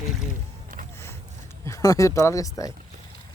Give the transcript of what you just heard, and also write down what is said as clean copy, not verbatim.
ওই যে ট্রলার গেছে তাই।